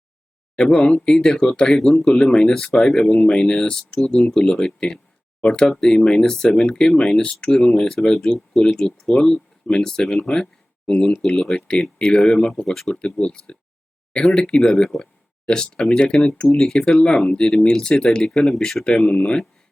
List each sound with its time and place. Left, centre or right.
0.5 s speech: centre
2.2 s speech: left
10.4 s a sound: left
11.3 s speech: centre
12.9 s speech: centre
16.6 s speech: centre
17.0 s speech: centre